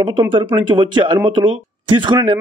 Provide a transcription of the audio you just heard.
ప్రభుత్వం తరపు నుంచి వచ్చే అనుమతులు తీసుకునే.